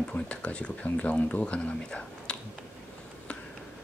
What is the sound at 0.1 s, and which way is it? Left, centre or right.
Speech, left.